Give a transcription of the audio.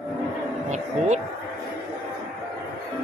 ຮອດບູດ.